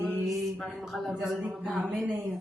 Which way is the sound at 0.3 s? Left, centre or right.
Centre.